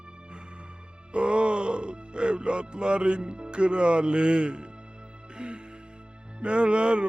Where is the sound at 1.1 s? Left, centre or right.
Right.